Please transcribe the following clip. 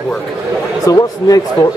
Work. So what's next for